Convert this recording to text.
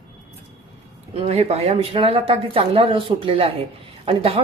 हे पहा, या मिश्रणाला आता अगदी चांगला रस सुटलेला आहे आणि 10